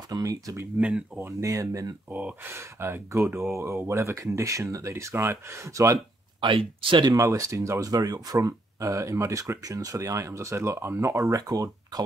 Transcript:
Meet to be mint or near mint or good or whatever condition that they describe. So I said in my listings, I was very upfront in my descriptions for the items. I said, look, I'm not a record